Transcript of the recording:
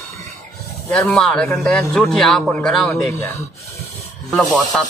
यार मारे कंते यार झूठी आप उन कराऊं देख यार। लो बहुत।